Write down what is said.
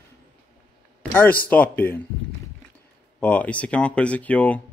Airstop. Ó, isso aqui é uma coisa que eu